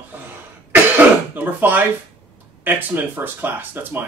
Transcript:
Number 5, X-Men First Class. That's mine.